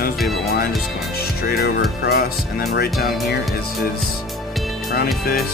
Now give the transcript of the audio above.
We have a line just going straight over across, and then right down here is his frowny face.